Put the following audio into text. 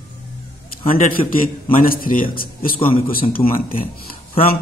150 minus 3x, इसको हम equation 2 मानते हैं। फ्रॉम।